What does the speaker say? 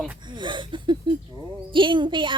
โอ้ จริงพี่